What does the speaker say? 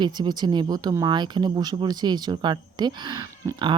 বেছে বেছে নেব। তো মা এখানে বসে পড়েছে এঁচোড় কাটতে। আর।